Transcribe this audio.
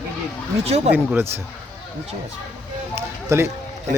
নিচেও দিন করেছে। নিচেও আছে। তাহলে।